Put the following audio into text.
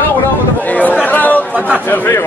Fantástico.